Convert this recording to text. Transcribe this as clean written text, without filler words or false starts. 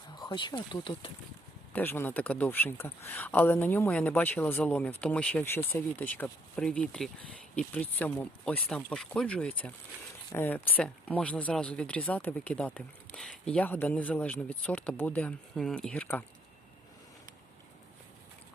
Хоча тут от теж вона така довшенька. Але на ньому я не бачила заломів, тому що якщо ця віточка при вітрі і при цьому ось там пошкоджується, все, можна зразу відрізати, викидати. Ягода, незалежно від сорта, буде гірка.